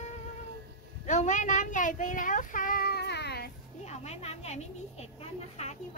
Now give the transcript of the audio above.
ลงแม่น้ำใหญ่ไปแล้วค่ะ ที่ออกแม่น้ำใหญ่ไม่มีเขตกั้นนะคะที่